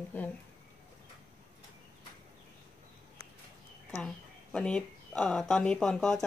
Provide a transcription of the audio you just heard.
เพื่อน ค่ะวันนี้ตอนนี้ปอนก็จะ